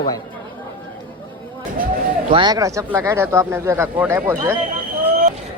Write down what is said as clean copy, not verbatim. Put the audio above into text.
ભાઈ. તો અહીંયા આગળ ચપલા કાઢ્યા તો આપણે જો એક આ કોડ આપ્યો છે.